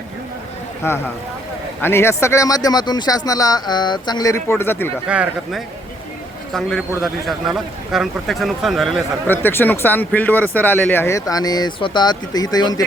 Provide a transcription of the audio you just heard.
हां हां आणि ह्या सगळ्या माध्यमातून शासनाला चांगले रिपोर्ट जातील का? काय हरकत नाही, चांगले रिपोर्ट जातील शासनाला, कारण प्रत्यक्ष नुकसान झालेलं आहे सर. प्रत्यक्ष नुकसान फील्डवर सर आलेले आहेत आणि स्वतः तिथे इथं येऊन ते.